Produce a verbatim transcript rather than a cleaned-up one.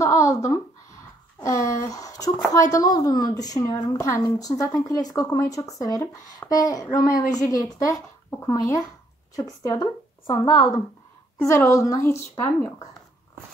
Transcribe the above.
Aldım. Ee, çok faydalı olduğunu düşünüyorum kendim için. Zaten klasik okumayı çok severim. Ve Romeo ve Juliet'i de okumayı çok istiyordum. Sonunda aldım. Güzel olduğuna hiç şüphem yok.